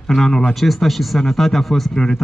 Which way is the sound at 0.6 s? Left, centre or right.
Centre.